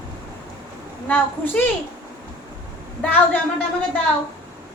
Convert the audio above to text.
নাও, খুশি? দাও জামাটা আমাকে দাও।